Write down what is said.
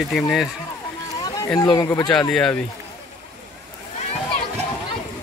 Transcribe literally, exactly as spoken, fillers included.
Team ने इन लोगों को बचा लिया अभी।